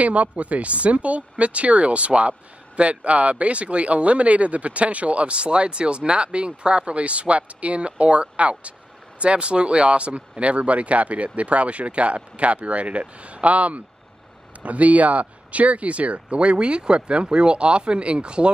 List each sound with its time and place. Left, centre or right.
0.0 s speech: right